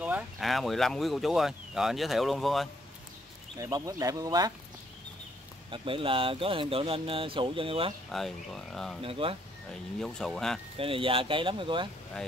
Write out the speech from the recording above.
Cô bác. A15 quý cô chú ơi. Rồi anh giới thiệu luôn Phương ơi. Này bông rất đẹp cô bác. Đặc biệt là có hiện tượng lên xù cho nghe cô bác. Đây, nè cô bác. Đây, những dấu xù ha. Cây này già cây lắm nha cô bác. Đây.